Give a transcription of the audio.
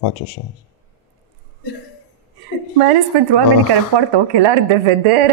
Face așa. Mai ales pentru oamenii care poartă ochelari de vedere.